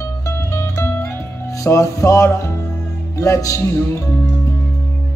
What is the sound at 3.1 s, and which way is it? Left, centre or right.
Speech, left.